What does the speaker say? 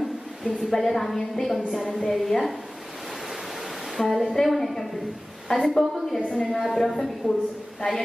Principal herramienta y condicionante de vida. A ver, les traigo un ejemplo. Hace poco ingresó una nueva profe en mi curso. Tarea.